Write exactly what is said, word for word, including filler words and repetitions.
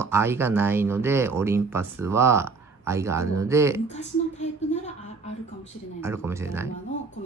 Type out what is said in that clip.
I がないので、オリンパスは I があるので、昔のタイプならああるかもしれない。あるかもしれない。のこの。